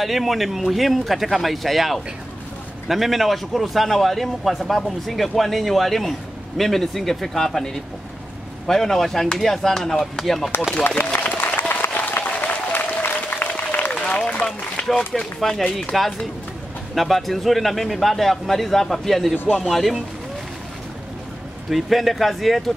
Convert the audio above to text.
Walimu ni muhimu katika maisha yao, na mimi nawashukuru sana walimu kwa sababu msingekuwa ninyi walimu, mimi nisingefika hapa nilipo. Kwa hiyo nawashangilia sana, nawapigia makofi walimu. Naomba msichoke kufanya hii kazi, na bahati nzuri na mimi baada ya kumaliza hapa pia nilikuwa mwalimu. Tuipende kazi yetu.